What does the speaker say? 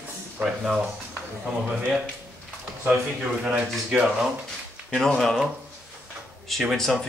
Right now, we come over here. So I think you recognize this girl, no? You know her, no? She wins something.